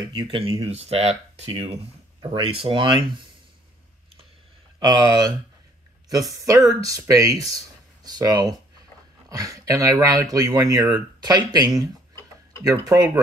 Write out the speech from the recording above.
You can use that to erase a line. The third space, so, and ironically, when you're typing your